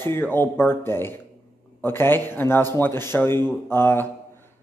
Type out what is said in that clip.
2-year-old birthday. Okay, and I just want to show you.